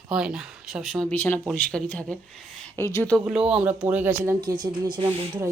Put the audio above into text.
হয় না, সবসময় বিছানা পরিষ্কারই থাকে। এই জুতোগুলোও আমরা পরে গেছিলাম, কেচে দিয়েছিলাম বন্ধুরা।